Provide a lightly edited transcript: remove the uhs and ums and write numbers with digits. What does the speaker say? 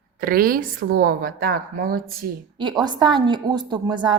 Три слова. Так, молодці. І останній уступ ми зараз.